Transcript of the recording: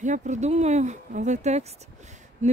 Я придумаю, але текст не.